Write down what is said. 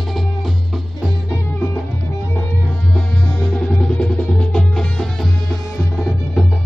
(no speech)